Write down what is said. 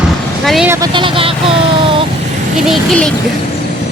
Kanina pa talaga ako kinikilig.